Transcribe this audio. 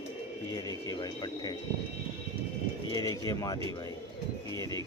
ये देखिए भाई पट्टे, ये देखिए मादी भाई, ये देखिए।